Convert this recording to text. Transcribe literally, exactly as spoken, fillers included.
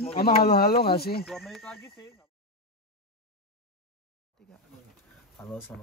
Ama halo-halo nggak sih? Dua menit lagi sih. Halo, selamat.